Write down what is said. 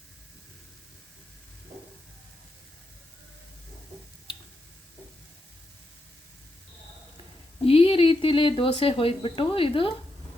ಈ ರೀತಿಲಿ ದೋಸೆ ಹೊಯ್ದ್ಬಿಟ್ಟು ಇದು.